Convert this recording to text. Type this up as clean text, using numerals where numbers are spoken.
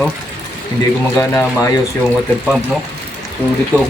No? Hindi gumagana maayos yung water pump, no? So dito.